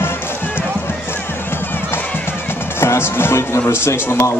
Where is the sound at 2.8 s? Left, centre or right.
Left.